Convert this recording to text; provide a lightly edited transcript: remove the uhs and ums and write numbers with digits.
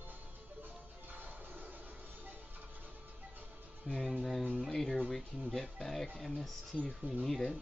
And then later we can get back MST if we need it.